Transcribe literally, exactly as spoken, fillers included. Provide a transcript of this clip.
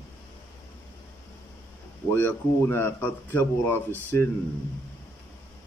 ويكون قد كبر في السن.